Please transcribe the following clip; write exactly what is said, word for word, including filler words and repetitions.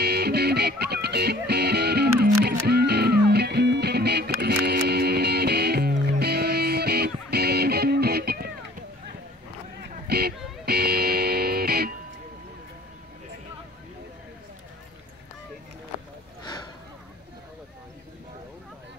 (no speech)